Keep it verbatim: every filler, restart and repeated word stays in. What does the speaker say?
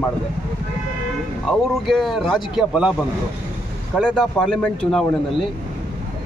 ಮಾಡಿದೆ. ಅವ್ರಿಗೆ ರಾಜಕೀಯ ಬಲ ಬಂತು. ಕಳೆದ ಪಾರ್ಲಿಮೆಂಟ್ ಚುನಾವಣೆಯಲ್ಲಿ.